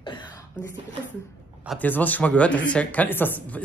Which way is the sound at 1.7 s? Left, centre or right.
Centre.